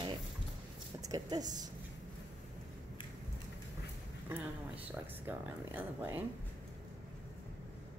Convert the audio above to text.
Let's get this. I don't know why she likes to go around the other way.